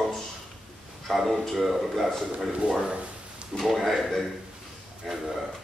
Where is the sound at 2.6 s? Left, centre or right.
Right.